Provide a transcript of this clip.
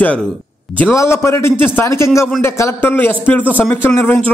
జిల్లాల్లో పర్యటించి స్థానికంగా ఉండే కలెక్టర్లు, ఎస్పీలతో సమీక్షలు నిర్వహించడం.